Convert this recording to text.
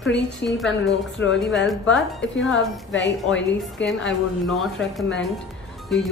Pretty cheap and works really well, but if you have very oily skin, I would not recommend you